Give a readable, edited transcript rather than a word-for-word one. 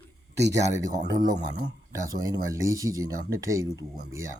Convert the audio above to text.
တေးကြတယ်ဒီကောင်အလုံးလုံးမှာနော်ဒါဆိုရင်ဒီမှာ၄ရှိခြင်းကြောင့်နှစ်ထည့်လို့သူဝင်ပေးရ။